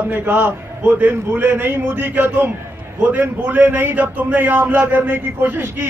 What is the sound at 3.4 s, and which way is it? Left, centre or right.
A man's voice, right.